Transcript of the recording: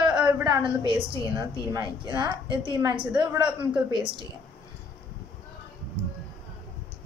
ഇവിടാണെന്ന് paste ചെയ്യുന്നത് തീരുമാനിച്ചത്. ഇവിടെ നമുക്കത് പേസ്റ്റ് ചെയ്യാം.